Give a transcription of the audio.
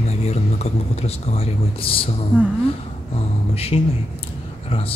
Наверное, как бы вот разговаривает с мужчиной. Раз.